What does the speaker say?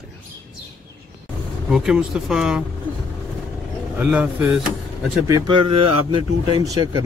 Okay Mustafa, अल्लाह हाफिज़। अच्छा, paper आपने 2 टाइम्स चेक करना।